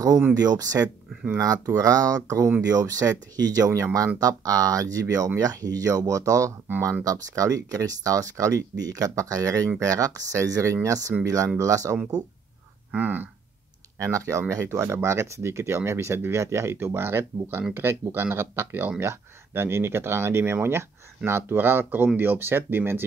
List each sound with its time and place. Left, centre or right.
0.3 s speech: right
12.9 s speech: right
13.9 s speech: right